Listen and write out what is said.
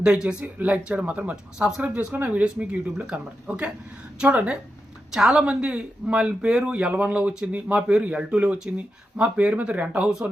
దయచేసి లైక్ చేయడం మాత్రం మర్చిపో. సబ్స్క్రైబ్ చేసుకుని నా వీడియోస్ మీకు యూట్యూబ్లో కనబడతాయి. ఓకే, చూడండి, చాలామంది మా పేరు L1లో వచ్చింది, మా పేరు L2లో వచ్చింది, మా పేరు మీద రెంట్ హౌస్.